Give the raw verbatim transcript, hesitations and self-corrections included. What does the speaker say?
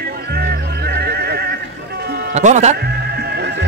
¿A cómo está?